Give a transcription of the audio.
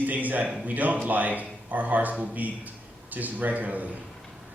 Things that we don't like, our hearts will beat just regularly.